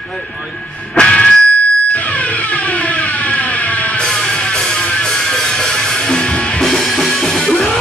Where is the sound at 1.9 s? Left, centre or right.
Left.